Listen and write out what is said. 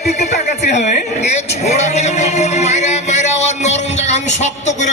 দিকে তাকাচ্ছি হবে। এ ছোড়া থেকে কখন মাইরা মাইরা ওর নরম জায়গা আমি শক্ত করে।